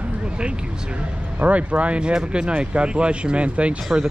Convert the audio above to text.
Well, thank you, sir. All right, Brian, have a good night. God bless you, man. Thanks for the